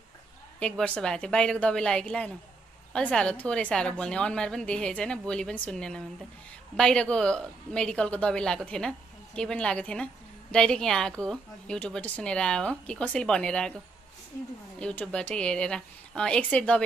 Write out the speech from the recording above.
एक वर्ष भएको थियो। बाहिरको दबाई लाग्यो कि लागेन? अलिक साह्रो थोरै साह्रो बोल्ने, अनुहार पनि देखेको छैन, बोली पनि सुन्दैन भने त। बाहिरको मेडिकलको दबाई लगाएको थिएन, केही पनि लगाएको थिएन, डाइरेक्ट यहाँ आएको हो, युट्युबबाट सुनेर आएको हो कि कसैले भनेर आएको? युट्युबबाटै हेरेर। एक सेट दबाई।